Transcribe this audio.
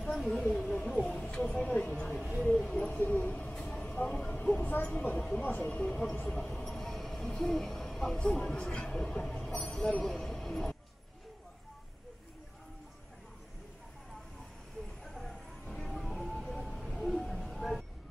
単にの量を一番最大限にでやってる。ごく最近までコマーシャル手を隠してた。あ、そうなんですか。なるほど。